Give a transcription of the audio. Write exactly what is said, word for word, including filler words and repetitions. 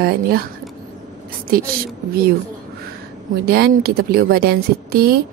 Ni lah stitch view. Kemudian kita boleh ubah density.